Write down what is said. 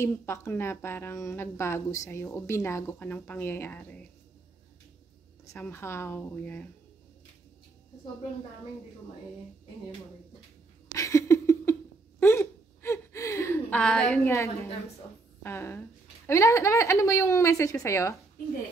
Impact na parang nagbago sa'yo o binago ka ng pangyayari. Somehow, yeah. Sobrang dami, hindi ko ma-enumerate. Ah, yun nga. In terms of I mean, ano mo yung message ko sa'yo? Hindi.